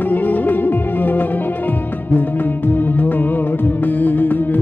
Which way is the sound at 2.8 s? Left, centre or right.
Left.